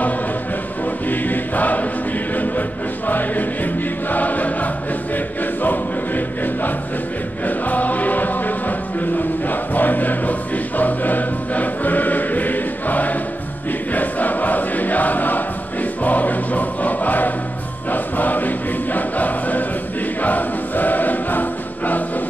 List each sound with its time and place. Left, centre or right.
1.0 s choir: left
2.3 s music: left
4.1 s choir: left
7.4 s music: left
13.9 s choir: left